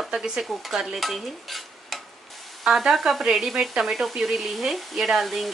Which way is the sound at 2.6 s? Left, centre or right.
Centre.